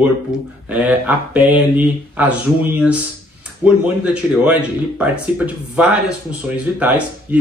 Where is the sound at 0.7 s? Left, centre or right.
Centre.